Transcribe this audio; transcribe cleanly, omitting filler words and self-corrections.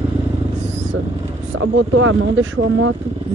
Só botou a mão, deixou a moto.